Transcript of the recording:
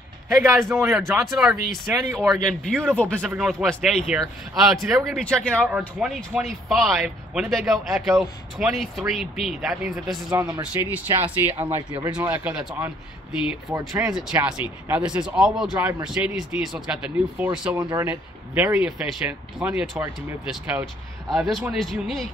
Hey guys, Nolan here, Johnson RV, Sandy, Oregon. Beautiful Pacific Northwest day here. Today we're going to be checking out our 2025 Winnebago Ekko 23B. That means that this is on the Mercedes chassis, unlike the original Ekko that's on the Ford Transit chassis. Now this is all-wheel drive Mercedes diesel. It's got the new four-cylinder in it, very efficient, plenty of torque to move this coach. This one is unique.